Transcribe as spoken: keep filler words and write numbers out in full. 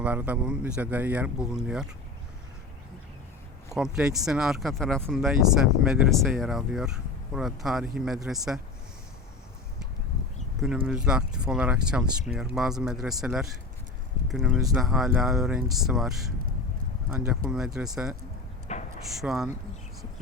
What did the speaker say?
Da bu müzede yer bulunuyor. Kompleksin arka tarafında ise medrese yer alıyor. Burada tarihi medrese günümüzde aktif olarak çalışmıyor. Bazı medreseler günümüzde hala öğrencisi var. Ancak bu medrese şu an.